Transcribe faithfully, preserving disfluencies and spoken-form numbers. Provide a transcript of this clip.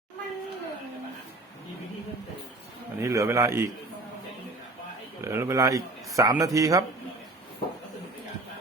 มัน อันนี้เหลือเวลาอีก เหลือเวลาอีกสามนาทีครับ